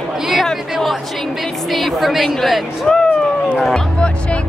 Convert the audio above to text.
You have been watching Big Steve from England. Watching.